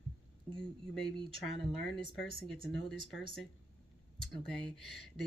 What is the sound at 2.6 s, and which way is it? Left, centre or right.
Speech, left.